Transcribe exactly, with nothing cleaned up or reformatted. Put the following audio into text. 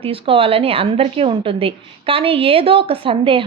తీసుకోవాలని అందరికీ ఉంటుంది. కానీ ఏదో ఒక సందేహం.